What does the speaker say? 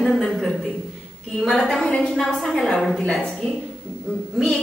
अभिनंदन करते की मला त्या महिलांची नाव सांगायला आवडतील आज की मी.